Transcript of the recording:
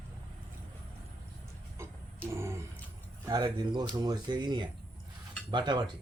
আর একদিন মৌসুম হয়েছে ইনিয়া বাটাবাটি।